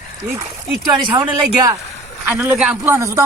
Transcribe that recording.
একটু আনি সামনে লাগিয়া আনার লগে আমি পুরানো জুতা।